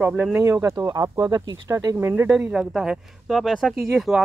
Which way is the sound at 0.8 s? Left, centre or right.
Right.